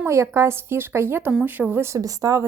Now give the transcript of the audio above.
Якась фішка є, тому що ви собі ставите.